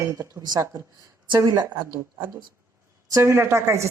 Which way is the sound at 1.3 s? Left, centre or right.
Right.